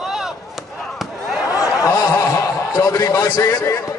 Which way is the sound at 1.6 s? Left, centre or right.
Left.